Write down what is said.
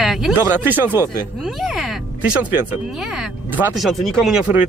Ja nie Dobra, 1000 zł. Nie! 1500. Nie! 2000, nikomu nie oferuję.